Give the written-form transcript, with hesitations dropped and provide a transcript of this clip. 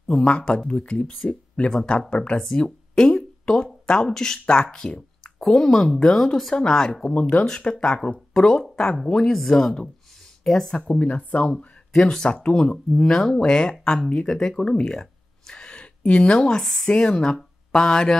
No mapa do eclipse, levantado para o Brasil, em total destaque, comandando o cenário, comandando o espetáculo, protagonizando. Essa combinação Vênus-Saturno não é amiga da economia e não acena para